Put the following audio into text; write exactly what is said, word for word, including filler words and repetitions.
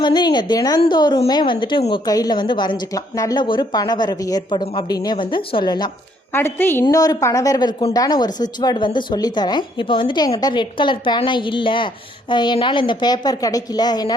வந்து நீங்கள் தினந்தோறுமே வந்துட்டு உங்கள் கையில் வந்து வரைஞ்சிக்கலாம். நல்ல ஒரு பணவரவு ஏற்படும் அப்படின்னே வந்து சொல்லலாம். அடுத்து இன்னொரு பணவரவிற்கு உண்டான ஒரு சுவிட்ச் வேர்டு வந்து சொல்லித்தரேன். இப்போ வந்துட்டு என்கிட்ட ரெட் கலர் பேனா இல்லை, என்னால் இந்த பேப்பர் கிடைக்கல, என்னால்.